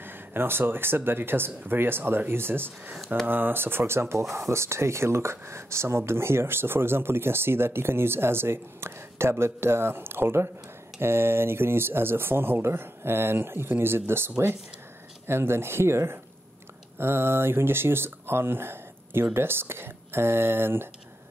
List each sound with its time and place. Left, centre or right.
0.0 s speech: right